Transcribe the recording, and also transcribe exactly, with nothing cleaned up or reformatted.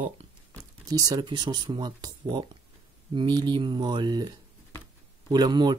dix à la puissance moins trois millimol ولا mole.